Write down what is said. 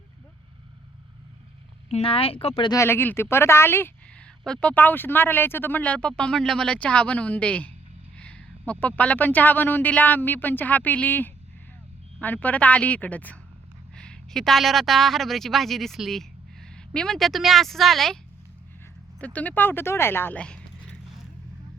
नाही, कपडे धुवायला गेली ती, परत आली. पण पप्पा औषध मारायला यायचं होतं म्हणल्यावर पप्पा म्हणलं मला चहा बनवून दे. मग पप्पाला पण चहा बनवून दिला, मी पण चहा पिली आणि परत आली इकडंच. इथं आल्यावर आता हरभऱ्याची भाजी दिसली. मी म्हणते तुम्ही असं आलाय तर तुम्ही पावटं तोडायला आलाय.